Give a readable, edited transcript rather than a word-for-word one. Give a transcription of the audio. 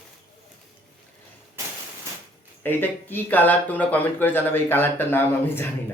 এইটা কি কালার তোমরা কমেন্ট করে জানাবে, এই কালারটার নাম আমি জানি না।